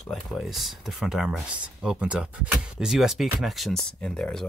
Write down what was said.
Likewise, the front armrest opens up. There's USB connections in there as well.